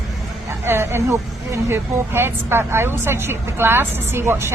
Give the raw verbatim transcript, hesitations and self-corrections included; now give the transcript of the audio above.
uh, in her, in her paw pads, but I also checked the glass to see what shape.